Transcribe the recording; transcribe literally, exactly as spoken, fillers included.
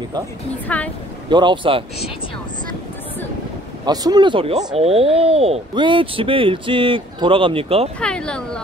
你猜？ 열아홉 살. 十九岁。四。 아, 스물네 살이요? 오, 왜 집에 일찍 돌아갑니까? 太冷了。